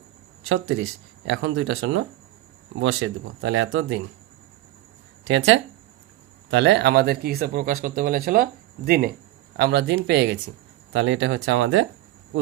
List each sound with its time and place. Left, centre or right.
0.4 s speech: right
5.3 s speech: right